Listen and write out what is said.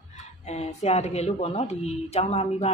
အဲဆရာတကယ်လို့ပေါ့နော်ဒီကျောင်းသားမိဘ